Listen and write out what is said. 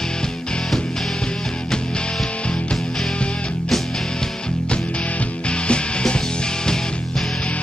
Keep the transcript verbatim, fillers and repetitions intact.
(no speech)